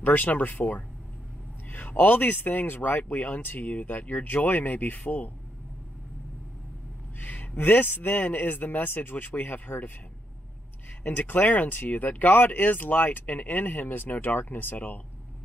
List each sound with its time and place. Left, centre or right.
0.0 s speech: left
7.2 s speech: left
11.1 s speech: left